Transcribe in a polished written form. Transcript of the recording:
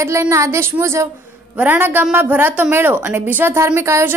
ગાઈડલાઈનના આદેશ મુજબ વરાણા ગામમાં ભરાતો મેળો અને બીજા ધાર્મિક આયોજન.